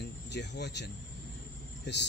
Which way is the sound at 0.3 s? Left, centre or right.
Left.